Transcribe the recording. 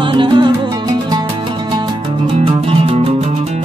Labo.